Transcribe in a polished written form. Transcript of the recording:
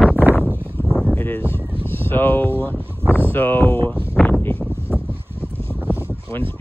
It is so, so windy. Wind speed.